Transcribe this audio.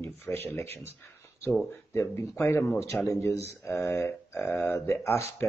Fresh elections. So there have been quite a number of challenges. The aspect.